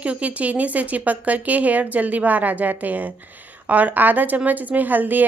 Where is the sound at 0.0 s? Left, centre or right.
Right.